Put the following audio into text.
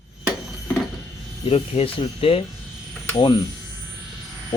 이렇게 했을 때 on,